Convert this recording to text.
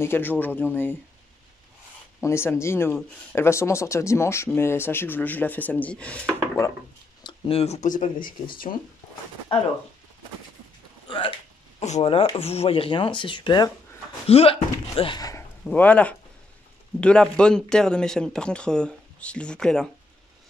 Est quel jour aujourd'hui? On est samedi. Elle va sûrement sortir dimanche, mais sachez que je la fais samedi. Voilà. Ne vous posez pas de questions. Alors, voilà, vous voyez rien, c'est super. Voilà. De la bonne terre de mes familles. Par contre, s'il vous plaît, là.